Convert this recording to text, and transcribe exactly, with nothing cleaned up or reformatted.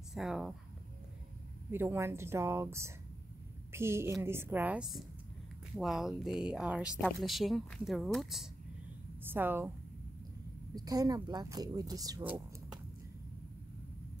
So we don't want the dogs pee in this grass while they are establishing the roots. So we kind of block it with this rope.